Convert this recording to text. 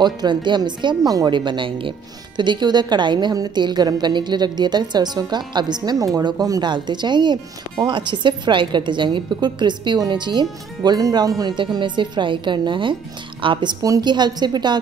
और तुरंत ही हम इसके अब मंगोड़े बनाएंगे। तो देखिए उधर कढ़ाई में हमने तेल गरम करने के लिए रख दिया था सरसों का। अब इसमें मंगोड़ों को हम डालते जाएंगे और अच्छे से फ्राई करते जाएंगे। बिल्कुल क्रिस्पी होने चाहिए, गोल्डन ब्राउन होने तक हमें इसे फ्राई करना है। आप स्पून की हेल्प से भी डाल